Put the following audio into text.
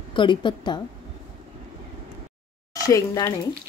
कढीपत्ता, शेंगदाणे.